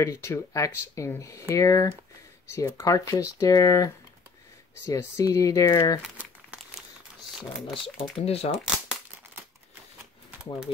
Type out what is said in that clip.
32X in here. See a cartridge there. See a CD there. So let's open this up. What we